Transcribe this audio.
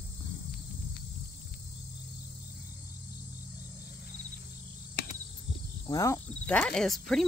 Well, that is pretty